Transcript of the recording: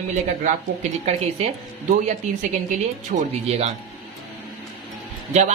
मिलेगा ग्राफ को क्लिक करके इसे 2 या 3 सेकेंड के लिए छोड़ दीजिएगा। जब।